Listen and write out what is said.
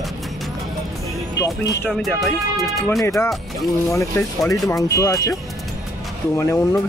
টপিংসটা আমি দেখাই একটুখানি। এটা অনেকটাই সলিড মাংস আছে, তো মানে অন্য।